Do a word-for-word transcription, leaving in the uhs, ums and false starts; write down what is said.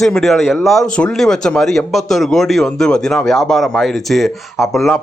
மீடியாவில் எல்லாரும் சொல்லி வச்ச மாதிரி எண்பத்தொரு கோடி வந்து பார்த்தீங்கன்னா வியாபாரம் ஆயிடுச்சு அப்படிலாம்.